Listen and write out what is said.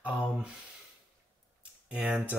And